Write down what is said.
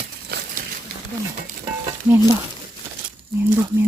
แม่นบ่ แม่นบ่แม่น